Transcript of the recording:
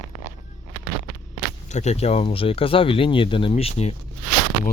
Так як я вам вже і казав, лінії динамічні.